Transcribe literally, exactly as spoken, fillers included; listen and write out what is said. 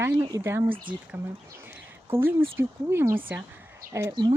Йдемо з дітками. Коли ми спілкуємося, ми